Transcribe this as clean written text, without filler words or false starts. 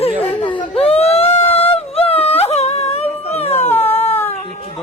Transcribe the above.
একটু।